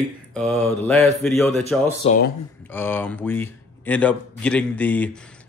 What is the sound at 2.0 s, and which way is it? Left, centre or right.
Speech, left.